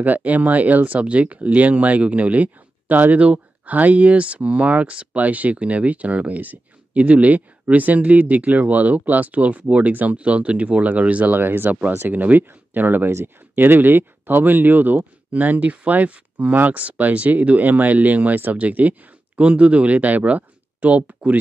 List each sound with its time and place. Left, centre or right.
0.0 s speech: right
11.3 s speech: right